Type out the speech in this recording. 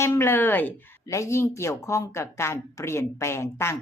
มเลย และยิ่งเกี่ยวข้องกับการเปลี่ยนแปลงต